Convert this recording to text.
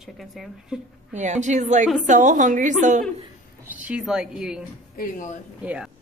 Chicken sandwich. Yeah. And she's like so hungry, so she's like eating. Eating all this. Yeah.